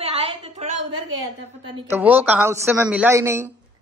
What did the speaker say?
आए तो थोड़ा उधर गया था, पता नहीं। तो वो कहा, उससे मैं मिला ही नहीं।